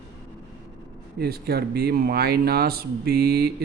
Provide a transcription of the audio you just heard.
A square B minus B.